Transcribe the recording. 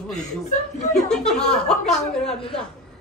हाँ, काम करवा जा।